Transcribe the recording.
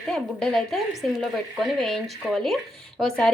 బుడ్డలు అయితే సిమ్లో పెట్టుకొని వేయించుకోవాలి. ఒకసారి.